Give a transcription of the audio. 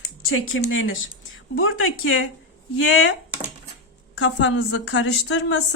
Çekimlenir. Buradaki Y kafanızı karıştırmasın.